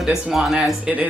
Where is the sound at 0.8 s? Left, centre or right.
Centre.